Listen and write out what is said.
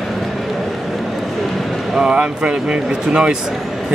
I'm afraid maybe too noise.